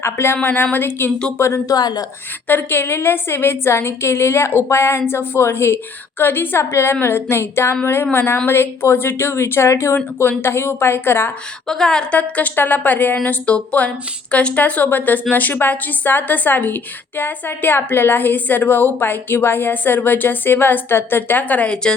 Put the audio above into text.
आपल्या मनामध्ये किंतु परंतु आलं तर केलेल्या सेवेचं आणि केलेल्या उपायांचं फळ हे कधीच आपल्याला मिळत नाही. त्यामुळे मनामध्ये एक पॉझिटिव्ह विचार ठेवून कोणताही उपाय करा. बघा, अर्थात कष्टाला पर्याय नसतो, पण कष्टासोबतच नशिबाची साथ असावी, त्यासाठी आपल्याला हे सर्व उपाय किंवा ह्या सर्व ज्या सेवा असतात तर त्या करायच्या.